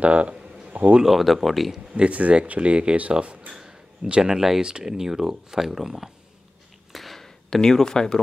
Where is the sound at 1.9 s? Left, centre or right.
Right.